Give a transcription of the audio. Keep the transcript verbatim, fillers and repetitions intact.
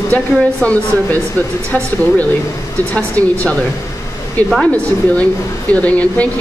Decorous on the surface, but detestable really, detesting each other. Goodbye, Mister Fielding, Fielding, and thank you.